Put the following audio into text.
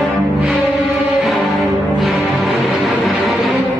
(no speech)